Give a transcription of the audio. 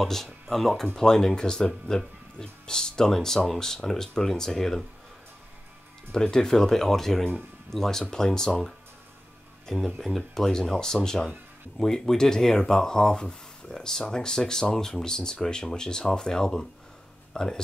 I'm not complaining because they're stunning songs and it was brilliant to hear them. But it did feel a bit odd hearing likes of Plainsong in the blazing hot sunshine. We did hear about half of, I think, 6 songs from Disintegration, which is half the album, and it